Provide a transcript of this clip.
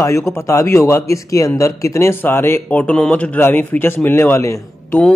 भाइयों को पता भी होगा कि इसके अंदर कितने सारे autonomous driving features मिलने वाले हैं। तो